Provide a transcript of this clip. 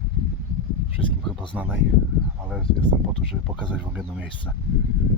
Wszystkim chyba znanej, ale jestem po to, żeby pokazać Wam jedno miejsce.